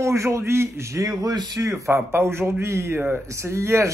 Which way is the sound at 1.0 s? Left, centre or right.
Right.